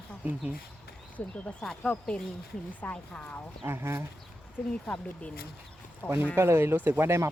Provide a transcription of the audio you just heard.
อือฮึ ส่วนตัวปราสาทก็เป็นหินทรายขาว อ่าฮะ ซึ่งมีความโดดเด่นออก วันนี้ก็เลยรู้สึกว่าได้มา